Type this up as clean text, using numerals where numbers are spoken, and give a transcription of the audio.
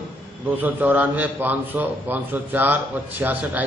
294, 500, 504 और 66।